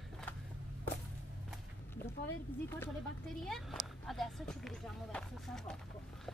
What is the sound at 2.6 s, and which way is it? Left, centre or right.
Speech, centre.